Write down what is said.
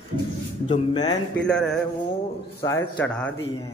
जो main pillar है वो शायद चढ़ा दिए हैं।